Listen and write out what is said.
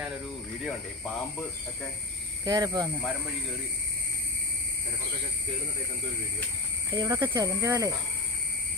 ഞാനൊരു വീഡിയോ ഉണ്ട്, ഈ പാമ്പ് ഒക്കെ കയറിപ്പോന്ന് മരം വഴി കയറി ചിലപ്പുറത്തൊക്കെ കയറുന്ന ടൈപ്പ് എന്തോ ഒരു വീഡിയോ. ഇവിടൊക്കെ ചെലന്തി വല.